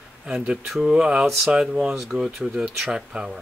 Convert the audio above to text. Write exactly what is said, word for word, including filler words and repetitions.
and the two outside ones go to the track power.